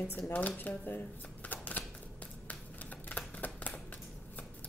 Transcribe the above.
To know each other.